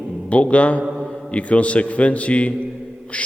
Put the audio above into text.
Boga i konsekwencji.